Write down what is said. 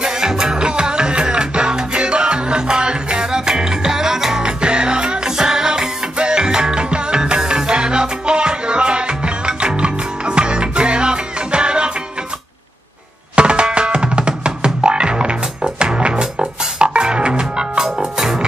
Don't give up the fight. Get up, stand up, get up, stand up. Stand up for your right. Get up, stand up.